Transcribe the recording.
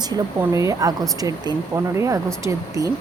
ছিল 15ই আগস্টের দিন। 15ই আগস্টের দিন।